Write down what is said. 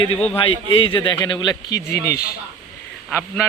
দিব ভাই। এই যে দেখেন এগুলা কি জিনিস আপনার।